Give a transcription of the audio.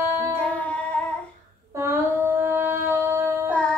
ప.